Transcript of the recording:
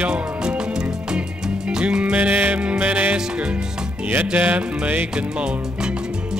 Too many, many skirts, yet they're making more.